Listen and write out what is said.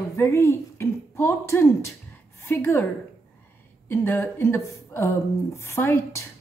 A very important figure in the fight.